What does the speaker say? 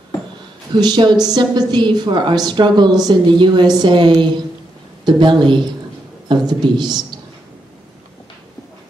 Who showed sympathy for our struggles in the USA, the belly of the beast.